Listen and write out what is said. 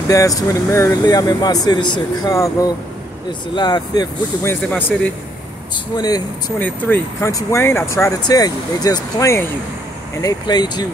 Dash 20 Meredith Lee. I'm in my city, Chicago. It's July 5th, Wicked Wednesday, my city, 2023. Kountry Wayne, I try to tell you, they just playing you. And they played you.